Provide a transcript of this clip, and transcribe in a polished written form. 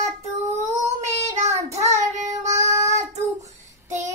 तू मेरा धर्मा तू।